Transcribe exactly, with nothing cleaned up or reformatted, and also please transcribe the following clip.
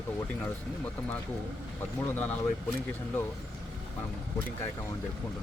Voting నడుస్తుంది. మొత్తం మనకు పదమూడు వందల నలభై పోలింగ్ స్టేషన్లో మనం ఓటింగ్ కార్యక్రమం జరుపుకుంటున్నాం.